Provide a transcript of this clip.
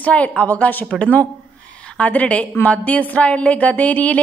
Israel അവകാശപ്പെടുന്നു. അതിനിടെ മധ്യ ഇസ്രായേലിലെ ഗദേരിയിലെ